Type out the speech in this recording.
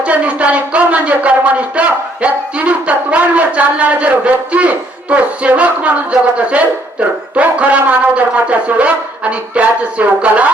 वचननिष्ठ आणि क म्हणजे कर्मनिष्ठ, या तिन्ही तत्वांवर चालणारा जर व्यक्ती तो सेवक म्हणून जगत असेल तर तो खरा मानव धर्माचा सेवक आणि त्याच सेवकाला.